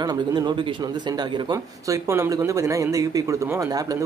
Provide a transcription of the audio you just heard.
நம்மளுக்கு வந்து நோட்டிஃபிகேஷன் வந்து சென்ட் ஆகிருக்கும். ஸோ இப்போ நம்மளுக்கு வந்து பார்த்தீங்கன்னா எந்த யூபிஐ கொடுத்தோமோ அந்த ஆப்ல வந்து.